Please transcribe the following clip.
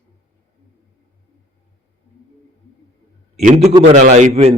ఎందుకు మరి అలా అయిపోయింది?